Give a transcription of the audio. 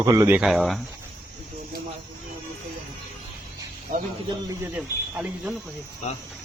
ખુલ્લું દેખાય હવે. હવે કીધેલું લઈ જજે, આલી દીધો ને પછી. હા.